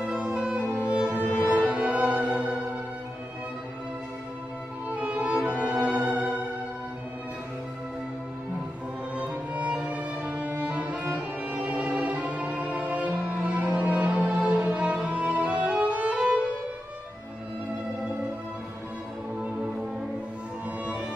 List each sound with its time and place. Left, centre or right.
0.0 s music: centre
4.8 s violin: centre
5.6 s music: centre
9.1 s music: centre